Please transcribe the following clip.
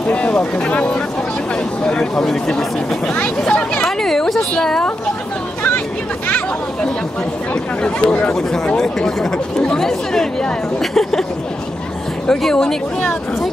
케이팝 앞에서 파리의 밤을 느끼고 있습니다. 파리 왜 오셨어요? 그건 이상한데? 로맨스를 위하여. 여기 오니.